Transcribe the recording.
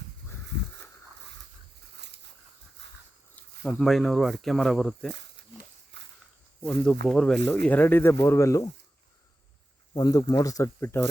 900 ಅಡಿಕೆ ಮರ ಬರುತ್ತೆ. ಒಂದು ಬೋರ್ವೆಲ್ಲು, ಎರಡಿದೆ ಬೋರ್ವೆಲ್ಲು. ಒಂದು ಮೋಟ್ರ್ ಸೆಟ್ ಬಿಟ್ಟವ್ರೆ.